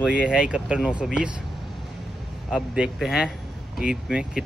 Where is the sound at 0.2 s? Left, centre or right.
Centre.